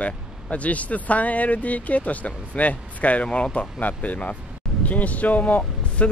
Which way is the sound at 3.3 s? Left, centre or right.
Left.